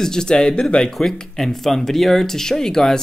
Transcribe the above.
This is just a bit of a quick and fun video to show you guys